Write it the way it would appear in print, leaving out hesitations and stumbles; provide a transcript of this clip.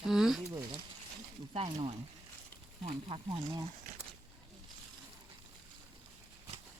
โอลิเวอร์กับลูกชายหน่อย ฮ้อนคักฮ้อนแน่